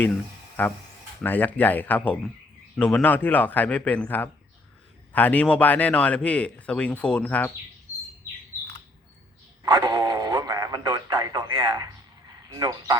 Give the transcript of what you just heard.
นครับนายยักษ์ใหญ่ครับผม หนุ่มบ้านนอกที่หลอกใครไม่เป็นครับ ฐานีโมบายแน่นอนเลยพี่ สวิงฟูลครับ โอ้โหแหมมันโดนใจตรงเนี้ย หนุ่มตา